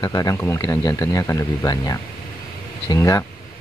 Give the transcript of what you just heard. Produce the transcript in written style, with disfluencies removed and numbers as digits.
Kadang kemungkinan jantannya akan lebih banyak. Sehingga